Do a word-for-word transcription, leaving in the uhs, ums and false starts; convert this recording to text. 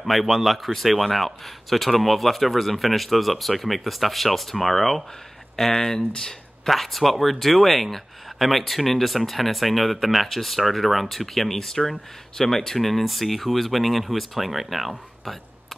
My one Le Creuset one out. So I told him we'll have leftovers and finish those up so I can make the stuffed shells tomorrow. And that's what we're doing. I might tune into some tennis. I know that the matches started around two P M Eastern, so I might tune in and see who is winning and who is playing right now. But